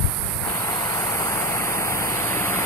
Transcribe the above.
(no speech)